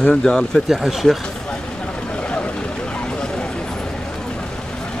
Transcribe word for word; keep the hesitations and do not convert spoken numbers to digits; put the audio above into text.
الفاتحة الشيخ.